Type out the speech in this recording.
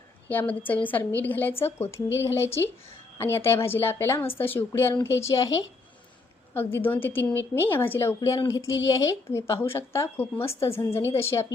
यामध्ये चवीनुसार मीठ घालायचं, कोथिंबीर घालायची आणि आता या भाजीला आपल्याला मस्त अशी उकळी आणून घ्यायची आहे. अगदी 2 ते 3 मिनिट मी या भाजीला उकळी आणून घेतलेली आहे. तुम्ही पाहू शकता, खूप मस्त झणझणीत अशी आपली.